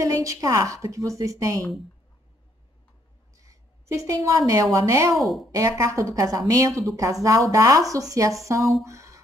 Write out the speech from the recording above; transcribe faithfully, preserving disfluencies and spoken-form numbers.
Excelente carta que vocês têm. Vocês têm um anel. O anel é a carta do casamento, do casal, da associação.